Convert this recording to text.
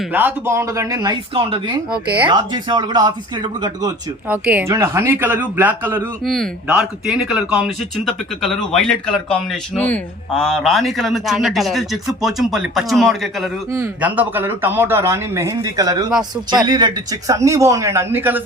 Cloth బాగుంటదండి, nice గా ఉంటది. జాబ్ చేసే వాళ్ళు కూడా ఆఫీస్ కి వెళ్ళేటప్పుడు కట్టుకోవచ్చు. చూడండి, honey colour, black colour, dark తేనె colour combination, చింతపిక్క colour, violet colour combination, రాణి కలర్, చిన్న డిజిటల్ చెక్స్, పోచంపల్లి పచ్చి మామిడికాయ కలర్, గంధపు కలర్, టమోటా రాణి, mehndi colour, chilli red checks అన్ని బాగున్నాయండి. అన్ని కలర్స్.